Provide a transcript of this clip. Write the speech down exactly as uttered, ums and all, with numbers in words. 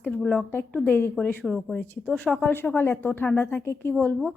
ব্লগটা একটু দেরি করে শুরু করেছি। তো সকাল সকাল এত ঠান্ডা থাকে কি বলবো।